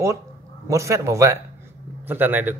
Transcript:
MOSFET bảo vệ. Phân tần này được.